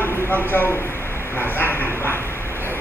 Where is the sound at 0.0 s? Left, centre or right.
Left.